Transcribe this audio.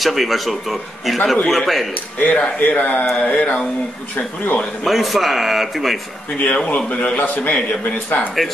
C'aveva sotto la pura pelle. Era un centurione. Ma infatti. Quindi era uno della classe media, benestante.